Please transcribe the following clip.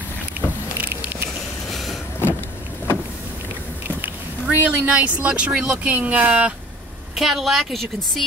Really nice luxury looking Cadillac, as you can see.